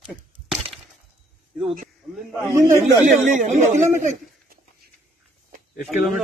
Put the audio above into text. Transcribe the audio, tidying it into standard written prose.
ಇದು 1 ಕಿಲೋಮೀಟರ್. ಎಷ್ಟು ಕಿಲೋಮೀಟರ್?